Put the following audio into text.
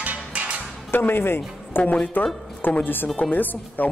Também vem com o monitor, como eu disse no começo, é o